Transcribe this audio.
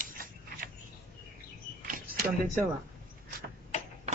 Dus dan kan dit zo aan.